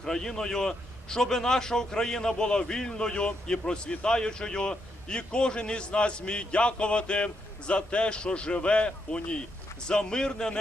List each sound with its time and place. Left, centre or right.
0.0 s a man's voice: centre